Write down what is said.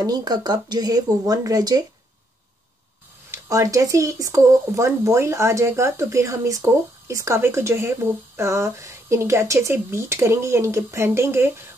पानी का कप जो है वो 1 रह जाए। और जैसे ही इसको 1 बॉईल आ जाएगा तो फिर हम इसको, इस कावे को जो है वो यानी कि अच्छे से बीट करेंगे, यानी कि फेंटेंगे।